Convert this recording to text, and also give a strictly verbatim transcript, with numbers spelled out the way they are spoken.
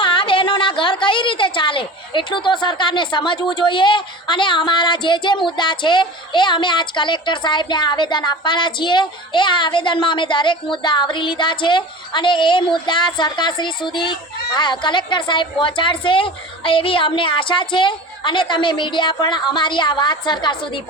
આ બહેનોના ઘર કઈ રીતે ચાલે એટલું તો સરકારને સમજવું જોઈએ. અને અમારા જે જે મુદ્દા છે એ અમે આજ કલેક્ટર સાહેબને આવેદન આપવાના છીએ. એ આવેદનમાં અમે દરેક મુદ્દા આવરી લીધા છે અને એ મુદ્દા સરકારશ્રી સુધી આ કલેક્ટર સાહેબ પહોંચાડશે એવી અમને આશા છે. અને તમે મીડિયા પણ અમારી આ વાત સરકાર સુધી.